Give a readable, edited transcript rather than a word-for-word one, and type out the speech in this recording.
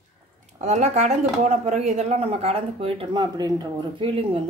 அதெல்லாம் கடந்து போன பிறகு இதெல்லாம் நம்ம கடந்து போயிட்டோமா அப்படின்ற ஒரு ஃபீலிங் வந்து.